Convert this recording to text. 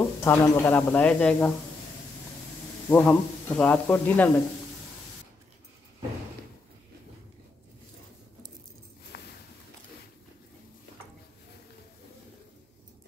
सालन वगैरह बनाया जाएगा, वो हम रात को डिनर में।